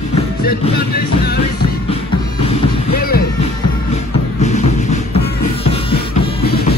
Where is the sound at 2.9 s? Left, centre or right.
Left.